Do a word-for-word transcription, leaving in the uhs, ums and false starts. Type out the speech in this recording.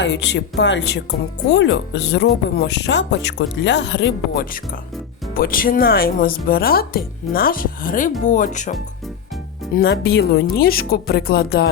Пальчиком кулю, зробимо шапочку для грибочка. Починаємо збирати наш грибочок. На білу ніжку прикладаємо.